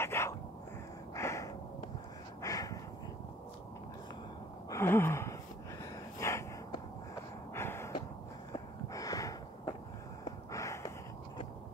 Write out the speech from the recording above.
Back out.